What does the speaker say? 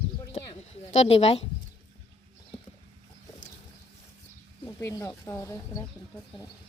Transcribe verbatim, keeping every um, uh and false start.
บ่ได้ย่ามเกลือ ต้นนี้ไว้ บ่เป็นดอกตอเลยก็ได้ฝนตกก็ได้